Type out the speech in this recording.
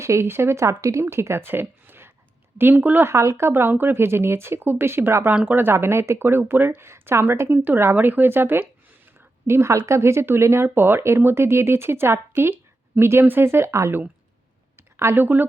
সেই হিসাবে 4টি ডিম ঠিক আছে। ডিমগুলো হালকা ব্রাউন করে ভেজে নিয়েছি, খুব বেশি ব্রাউন করা যাবে না, এতে করে উপরের চামড়াটা কিন্তু রাবারি হয়ে যাবে। ডিম হালকা ভেজে তুলে নেওয়ার পর এর মধ্যে দিয়ে দিয়েছি 4টি মিডিয়াম সাইজের আলু। আলুগুলো।